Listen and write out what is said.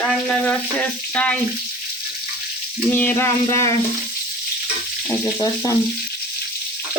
রান্নার শেষ নাই, মেয়েরা আমরা। এই যে দেখেন।